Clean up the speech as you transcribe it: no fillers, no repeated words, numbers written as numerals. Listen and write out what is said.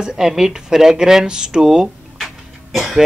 Emit fragrance to.